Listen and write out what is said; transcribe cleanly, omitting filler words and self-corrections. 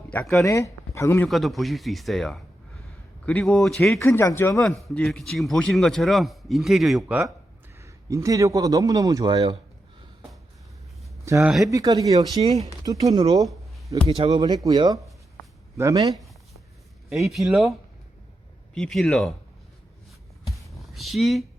약간의 방음 효과도 보실 수 있어요. 그리고 제일 큰 장점은 이제 이렇게 지금 보시는 것처럼 인테리어 효과가 너무너무 좋아요. 자, 햇빛 가리개 역시 투톤으로 이렇게 작업을 했고요. 그 다음에 A pillar, B pillar, C.